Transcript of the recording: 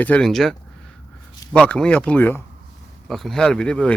Yeterince bakımı yapılıyor. Bakın her biri böyle.